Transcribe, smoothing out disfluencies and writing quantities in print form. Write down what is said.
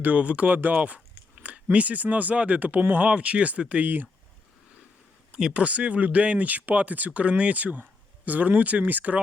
Викладав. Місяць назад я допомагав чистити її. І просив людей не чіпати цю криницю, звернутися в міськраду.